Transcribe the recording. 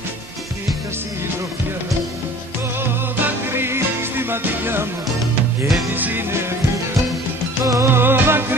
Νύχτα συντροφιά, το δάκρυ στη ματιά μου και τη συννεφιά. Το δάκρυ.